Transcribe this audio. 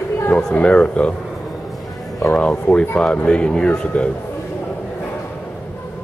North America around 45 million years ago.